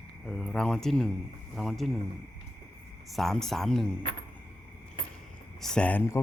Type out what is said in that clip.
รางวัลที่หนึ่ง รางวัลที่หนึ่ง 331 แสนก็